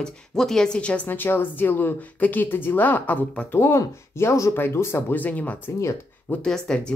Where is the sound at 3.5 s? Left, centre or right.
Left.